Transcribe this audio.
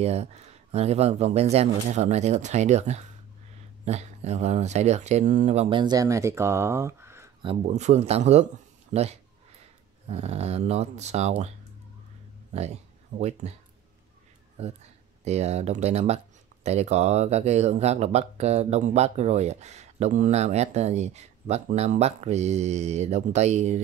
Cái vòng bezel của sản phẩm này thì có thấy được đây, thấy được trên vòng bezel này thì có bốn phương tám hướng đây, north south này, đấy, west này, thì đông tây nam bắc. Tại đây có các cái hướng khác là bắc, đông bắc, rồi đông nam s gì, bắc nam bắc, rồi đông tây.